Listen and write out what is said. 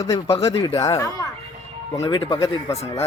பக்கத்து வீட்டா? உங்கள் வீட்டு பக்கத்து வீட்டு பசங்களா?